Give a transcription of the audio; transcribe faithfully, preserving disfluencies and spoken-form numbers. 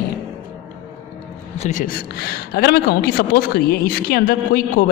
Recess. अगर मैं कहूँ कि सपोज करिए इसके अंदर कोई।